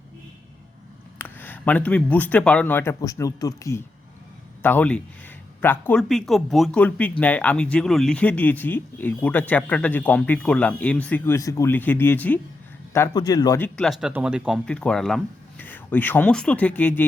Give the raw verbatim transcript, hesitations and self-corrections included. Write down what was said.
মানে তুমি বুঝতে পারো নয়টা প্রশ্নের উত্তর কী। তাহলে প্রাকল্পিক ও বৈকল্পিক ন্যায় আমি যেগুলো লিখে দিয়েছি, এই গোটা চ্যাপ্টারটা যে কমপ্লিট করলাম, এমসিকিউ এসিকিউ লিখে দিয়েছি, তারপর যে লজিক ক্লাসটা তোমাদের কমপ্লিট করালাম, ওই সমস্ত থেকে যে।